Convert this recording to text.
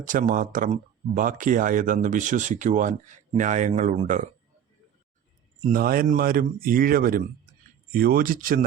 മാത്രം ബാക്കിയായതെന്ന് വിശ്വസിക്കുവാൻ ന്യായങ്ങളുണ്ട്. നായന്മാരും ഈഴവരും യോജിച്ച്.